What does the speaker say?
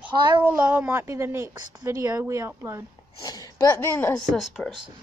Higher or lower might be the next video we upload. But then it's this person.